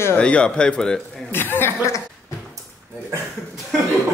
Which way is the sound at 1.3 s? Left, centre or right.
Left.